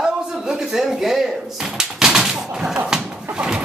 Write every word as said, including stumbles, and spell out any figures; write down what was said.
How's it look at them gams?